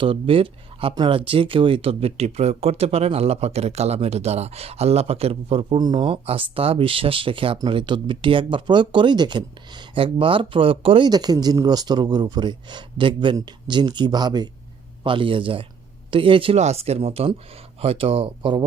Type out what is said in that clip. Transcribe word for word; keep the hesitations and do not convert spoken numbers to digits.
তদবির। আপনারা যে কেউ এই তদবিরটি প্রয়োগ করতে পারেন আল্লাহ পাকের কালামের দ্বারা। আল্লাহ পাকের উপর পূর্ণ আস্থা বিশ্বাস রেখে আপনার এই তদবিরটি একবার প্রয়োগ করেই দেখেন, একবার প্রয়োগ করেই দেখেন জিনগ্রস্ত রোগের উপরে, দেখবেন জিন কীভাবে পালিয়ে যায়। তো এই ছিল আজকের মতন, হয়তো পরবর্তী।